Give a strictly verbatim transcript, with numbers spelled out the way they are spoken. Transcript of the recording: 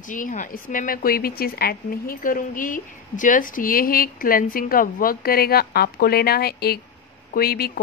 जी हाँ, इसमें मैं कोई भी चीज़ ऐड नहीं करूँगी, जस्ट ये ही क्लेंजिंग का वर्क करेगा। आपको लेना है एक कोई भी।